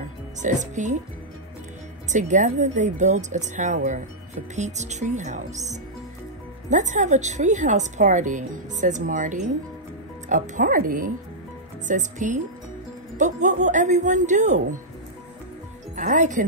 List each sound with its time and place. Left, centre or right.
0.4 s speech: right
2.0 s speech: right
16.0 s speech: right